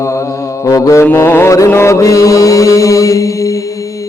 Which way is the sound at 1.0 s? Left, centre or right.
Left.